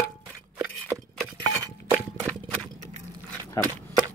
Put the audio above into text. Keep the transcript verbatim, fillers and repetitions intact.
ครับ